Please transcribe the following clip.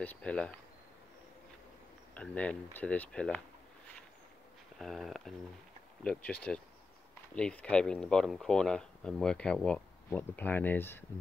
This pillar and then to this pillar, and look just to leave the cable in the bottom corner and work out what the plan is.